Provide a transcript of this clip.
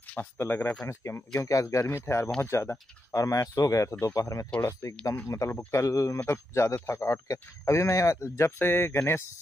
मस्त लग रहा है फ्रेंड्स, क्योंकि आज गर्मी था यार बहुत ज़्यादा और मैं सो गया था दोपहर में थोड़ा सा एकदम, मतलब कल मतलब ज़्यादा थकावट के। अभी मैं जब से गणेश।